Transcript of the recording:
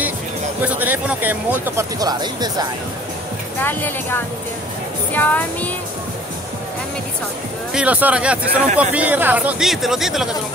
Questo telefono che è molto particolare, il design. Bello e elegante. Xiaomi M18. Sì, lo so ragazzi, sono un po' pirla, ditelo, ditelo che sono un po'